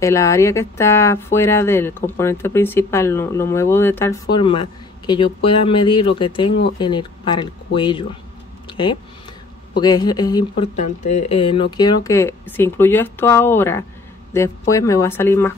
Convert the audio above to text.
El área que está fuera del componente principal lo muevo de tal forma que yo pueda medir lo que tengo para el cuello, ¿okay? Porque es importante. No quiero que si incluyo esto ahora, después me va a salir más.